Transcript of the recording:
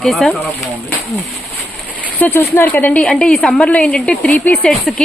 Okay sir. చాలా బాగుంది. So చూస్తున్నారు కదండి, అంటే ఈ సమ్మర్ లో ఏంటంటే three piece sets కి.